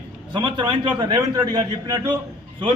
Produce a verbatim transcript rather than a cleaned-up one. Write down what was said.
సంవత్సరం అయిన తర్వాత రేవంత్ రెడ్డి గారు చెప్పినట్టు.